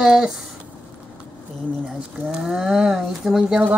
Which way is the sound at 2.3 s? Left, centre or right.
Centre.